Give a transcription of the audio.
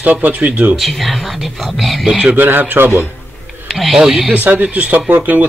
Stop what we do. Tu vas avoir des problèmes. But you're going to have trouble. Oh, you decided to stop working with